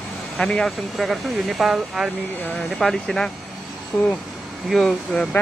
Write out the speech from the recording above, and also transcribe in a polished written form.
हामी यहाँसँग कुरा गर्छौँ। यो नेपाल आर्मी, नेपाली सेनाको यो।